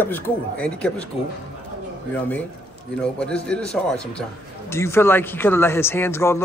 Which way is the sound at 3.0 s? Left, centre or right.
Centre.